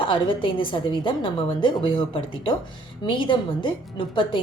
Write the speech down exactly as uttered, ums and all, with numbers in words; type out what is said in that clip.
அறுபத்தைந்து சதவீதம் நம்ம வந்து உபயோகப்படுத்திட்டோம். மீதம் வந்து முப்பத்தைந்து.